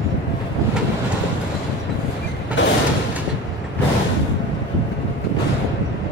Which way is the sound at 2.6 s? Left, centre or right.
Left.